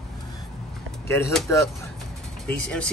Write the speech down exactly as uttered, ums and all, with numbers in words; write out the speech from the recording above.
Get it hooked up. These M C.